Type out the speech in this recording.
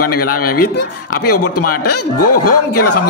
ගන්න වෙලාව ඇවිත් අපි ඔබතුමාට go home කියලා.